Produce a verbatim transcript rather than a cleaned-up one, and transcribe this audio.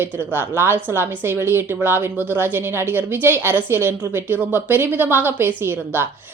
வைத்திருக்கிறார். லால் சலாம் இசை வெளியீட்டு விழாவின் போது ரஜினி நடிகர் விஜய் அரசியல் என்று பற்றி ரொம்ப பெருமிதமாக பேசியிருந்தார்.